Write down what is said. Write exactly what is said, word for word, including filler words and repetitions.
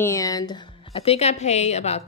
And I think I paid about